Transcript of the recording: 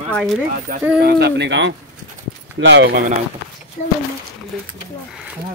आज जा चुका अपने गाँव। लाओ, मैं बनाऊँ।